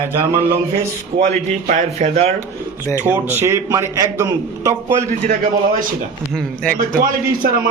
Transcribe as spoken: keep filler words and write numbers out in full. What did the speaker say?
German long face quality, পায়ের feather, ঠোঁট shape, মানে একদম টপ কোয়ালিটি যেটাকে বলা হয় সেটা। হুম, একদম। কোয়ালিটি ছাড়া।